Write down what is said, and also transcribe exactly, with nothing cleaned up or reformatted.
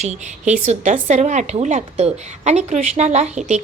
हे सुद्धा सर्व आठवू लागतं आणि कृष्णाला हे ते.